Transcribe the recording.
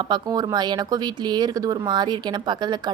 பாப்பாக்கும் ஒரு மாதிரி, எனக்கும் வீட்லேயே இருக்குது ஒரு மாதிரி இருக்குது. ஏன்னா பக்கத்தில்.